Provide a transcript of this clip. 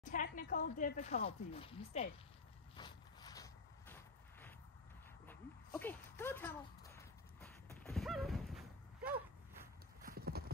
Technical difficulty. You stay. Ready? Okay, go, Tuttle. Tuttle, go.